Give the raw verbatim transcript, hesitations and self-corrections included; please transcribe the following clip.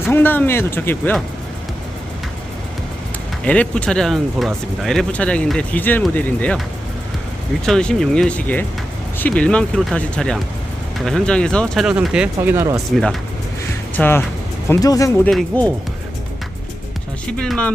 성남에 도착했고요. LF 차량 보러 왔습니다. LF 차량인데 디젤 모델인데요. 이천십육 년식에 십일만 킬로미터 타신 차량, 제가 현장에서 차량 상태 확인하러 왔습니다. 자, 검정색 모델이고, 자, 십일만.